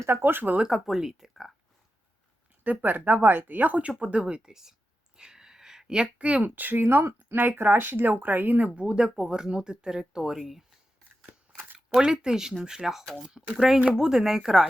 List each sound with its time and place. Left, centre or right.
0.1 s speech: right
0.9 s speech: centre
2.6 s speech: right
4.2 s speech: right
5.1 s a sound: centre
6.1 s speech: right
6.6 s speech: right
7.3 s speech: right
8.6 s speech: right; by 10.6 s centre
11.9 s speech: centre